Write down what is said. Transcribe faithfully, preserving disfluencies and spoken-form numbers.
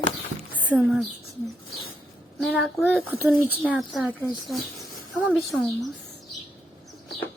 Sığmaz içine. Meraklı kutunun içine attı arkadaşlar. Ama bir şey olmaz.